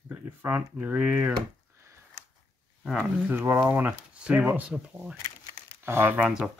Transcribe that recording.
You've got your front and your rear. And, all right, this is what I want to see. Power supply. Oh, it runs off.